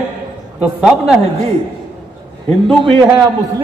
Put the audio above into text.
तो सब न है जी, हिंदू भी है, मुस्लिम।